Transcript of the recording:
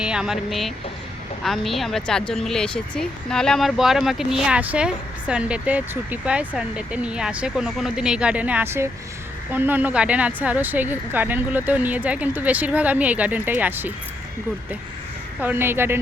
আমার মেয়ে, আমি, আমরা চারজন মিলে এসেছি। নাহলে আমার বর আমাকে নিয়ে আসে সানডেতে, ছুটি পায় সানডেতে নিয়ে আসে। কোনো কোনো দিন এই গার্ডেনে আসে, অন্য অন্য গার্ডেন আছে আরও, সেই গার্ডেনগুলোতেও নিয়ে যায়, কিন্তু বেশিরভাগ আমি এই গার্ডেনটাই আসি ঘুরতে, কারণ এই গার্ডেন।